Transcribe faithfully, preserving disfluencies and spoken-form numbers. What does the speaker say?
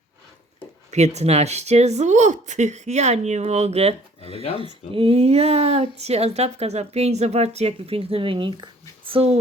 piętnaście złotych. Ja nie mogę. Elegancko. Ja cię, a zdrapka za pięć. Zobaczcie, jaki piękny wynik. Cud.